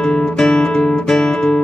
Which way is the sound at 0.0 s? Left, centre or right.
Left.